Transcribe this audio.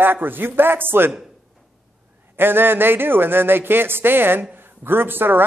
backwards. You've backslidden. And then they do. And then they can't stand groups that are